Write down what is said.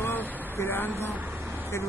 Tirando.